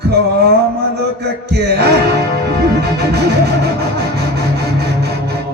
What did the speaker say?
ಕಾಮಲೋಕಕ್ಕೆ.